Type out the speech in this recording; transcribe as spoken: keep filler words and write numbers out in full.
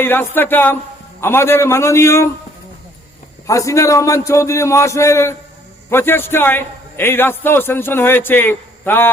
এই রাস্তাটা আমাদের মাননীয় হাসিনা রহমান চৌধুরী মহাশয়ের প্রচেষ্টায় এই রাস্তাও স্যাংশন হয়েছে। তা।